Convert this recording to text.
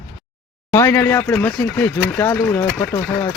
Finally આપણે machine થઈ જો ચાલુ, હવે પટ્ટો સડા.